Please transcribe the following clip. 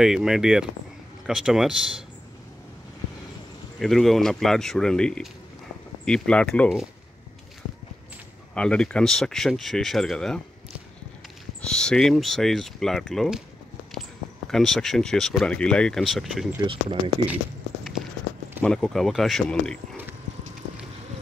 My dear customers, ఎదురుగా ఉన్న plot చూడండి. ఈ ప్లాట్లో ఆల్రెడీ కన్స్ట్రక్షన్ చేశారు కదా, సేమ్ సైజ్ ప్లాట్లో కన్స్ట్రక్షన్ చేసుకోవడానికి, ఇలాగే కన్స్ట్రక్షన్ చేసుకోవడానికి మనకు ఒక అవకాశం ఉంది.